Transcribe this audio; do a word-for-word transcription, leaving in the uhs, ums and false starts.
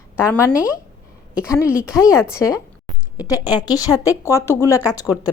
তার মানে এখানে লেখাই আছে এটা একই সাথে কতগুলো কাজ করতে।